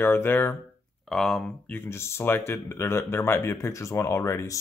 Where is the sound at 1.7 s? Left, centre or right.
Left.